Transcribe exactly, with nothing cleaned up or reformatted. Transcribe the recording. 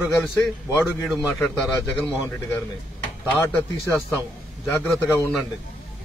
కలిసి వాడు గీడు మాట్లాడతారా జగన్మోహన్ రెడ్డి గారిని? తాట తీసేస్తాం, జాగ్రత్తగా ఉండండి.